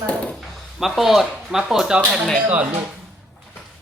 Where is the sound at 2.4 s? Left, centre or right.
Right.